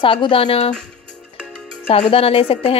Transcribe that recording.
सागुदाना ले सकते हैं।